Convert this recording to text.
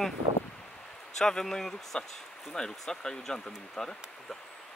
Ce avem noi în rucsaci? Tu n-ai rucsac, ai o geantă militară? Da.